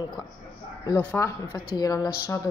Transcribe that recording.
Comunque lo fa, infatti gliel'ho lasciato.